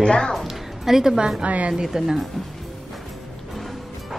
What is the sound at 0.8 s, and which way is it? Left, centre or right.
Speech, centre.